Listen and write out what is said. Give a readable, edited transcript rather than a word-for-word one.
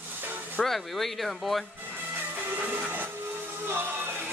Rugby, what are you doing, boy?